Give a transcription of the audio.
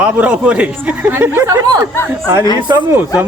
बाबूराव कोरे. आणि समूह. आणि समूह.